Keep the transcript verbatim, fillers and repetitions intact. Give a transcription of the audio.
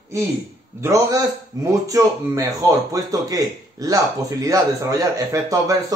Y drogas, mucho mejor, puesto que la posibilidad de desarrollar efectos adversos.